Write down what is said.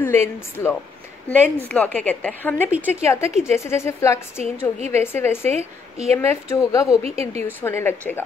Lenz law. Lenz law क्या कहता है? हमने पीछे किया था कि जैसे जैसे फ्लक्स चेंज होगी वैसे वैसे EMF जो होगा वो भी इंड्यूस होने लग जाएगा।